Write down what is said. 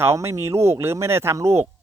เขาไม่มีลูกหรือไม่ได้ทำลูก